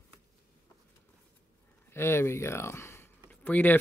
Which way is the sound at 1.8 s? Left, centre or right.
Centre.